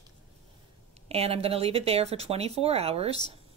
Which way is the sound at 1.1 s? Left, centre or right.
Centre.